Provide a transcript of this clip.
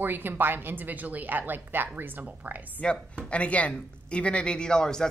Or you can buy them individually at like that reasonable price. Yep. And again, even at $80, that's